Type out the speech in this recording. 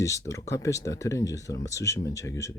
지스터로 capacitor 트랜지스터로 쓰시면 제 기술이.